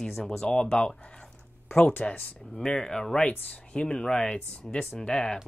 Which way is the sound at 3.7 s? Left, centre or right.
Left.